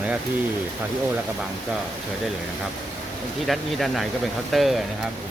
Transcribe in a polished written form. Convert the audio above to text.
นะครับที่พาทิโอลาดกระบังก็เชิญได้เลยนะครับ ที่ด้านนี้ด้านในก็เป็นเคาน์เตอร์นะครับ